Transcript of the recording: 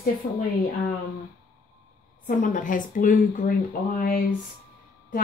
Definitely someone that has blue-green eyes,